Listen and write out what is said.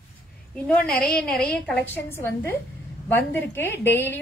இன்னும் நிறைய நிறைய கலெக்ஷன்ஸ் வந்து வந்திருக்கு. டெய்லியும்.